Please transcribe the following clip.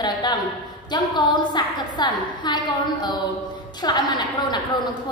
ត្រូវដឹង។ អញ្ចឹងកូនសាក់គិតសិន ហើយកូនឆ្លើយមកអ្នកគ្រូ អ្នកគ្រូនឹងធ្វើ។